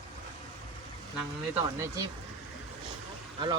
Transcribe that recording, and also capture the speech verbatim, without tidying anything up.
ນັ່ງໃນຕອນໃນຈິບ. ເອົາ